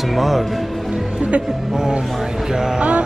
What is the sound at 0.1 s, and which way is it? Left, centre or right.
Speech, centre.